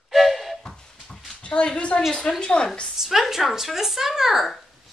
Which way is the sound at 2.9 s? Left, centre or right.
Centre.